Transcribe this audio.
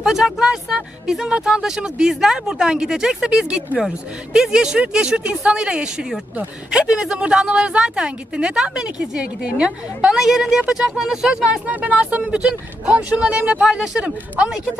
Yapacaklarsa bizim vatandaşımız, bizler buradan gidecekse biz gitmiyoruz. Biz Yeşilyurt, Yeşilyurt insanıyla Yeşilyurtlu. Hepimizin burada anaları zaten gitti. Neden ben ikinciye gideyim ya? Bana yerinde yapacaklarına söz versinler. Ben arsamı bütün komşumla nemle paylaşırım. Ama iki